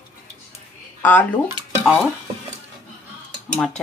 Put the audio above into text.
आलू और मटर।